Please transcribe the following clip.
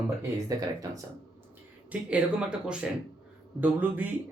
Number A is the correct answer. ঠিক এরকম একটা কোশ্চেন WB।